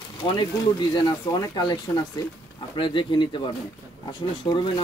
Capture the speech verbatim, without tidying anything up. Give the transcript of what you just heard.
অনেকগুলো ডিজাইন আছে, অনেক কালেকশন আছে, আপনারা দেখে নিতে পারবেন। আসলে শোরুমে।